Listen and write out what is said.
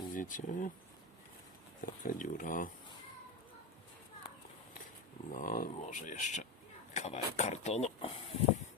Widzicie? Trochę dziura. No, może jeszcze kawałek kartonu.